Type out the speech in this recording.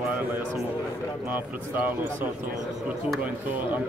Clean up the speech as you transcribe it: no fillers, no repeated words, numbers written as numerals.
Jaz sem mu malo predstavljal vso to kulturo in to.